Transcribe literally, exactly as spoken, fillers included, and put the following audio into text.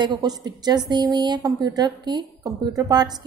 देखो कुछ पिक्चर्स दी हुई हैं कंप्यूटर की, कंप्यूटर पार्ट्स की।